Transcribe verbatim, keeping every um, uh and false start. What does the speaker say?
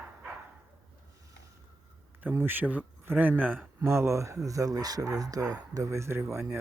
Тому що в- время мало залишилось до, до визрівання.